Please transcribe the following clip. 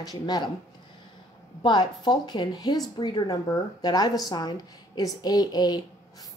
Actually met him. But Falcon, his breeder number that I've assigned is AA.